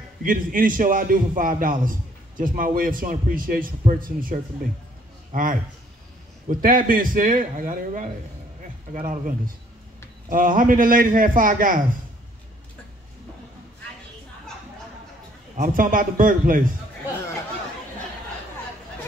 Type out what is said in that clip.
You get any show I do for $5. Just my way of showing appreciation for purchasing a shirt from me. All right. With that being said, I got everybody. I got all the vendors. How many ladies had 5 guys? I'm talking about the burger place.